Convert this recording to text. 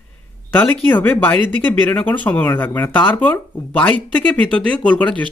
তাহলে কি হবে, বাইরের দিকে বেরোনোর কোনো সম্ভাবনা থাকবে না। তারপর বাইর থেকে ভেতর দিকে গোল করার চেষ্টা।